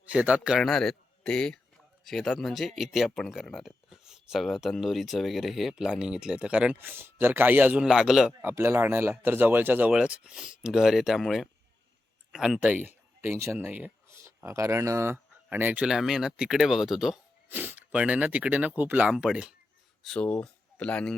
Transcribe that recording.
शेतात करणार आहेत ते. शेतात म्हणजे इथे आपण करणार आहेत सगळं तंदुरीचं वगैरे हे प्लॅनिंग इथलं इथं, कारण जर काही अजून लागलं आपल्याला आणायला तर जवळच्या जवळच घर आहे, त्यामुळे आणता येईल, टेन्शन नाही आहे. कारण आणि ॲक्च्युली आम्ही आहे ना तिकडे बघत होतो, पण आहे ना तिकडे ना खूप लांब पडेल. So planning.